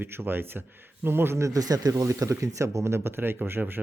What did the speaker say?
Відчувається. Ну, можу не дозняти ролика до кінця, бо в мене батарейка вже.